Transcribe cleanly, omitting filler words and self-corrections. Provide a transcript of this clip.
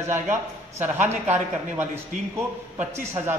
जाएगा। सराहनीय कार्य करने वाली इस टीम को 25,000।